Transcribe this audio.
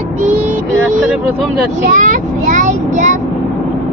রাস্তাটা প্রথম যাচ্ছি। Yes.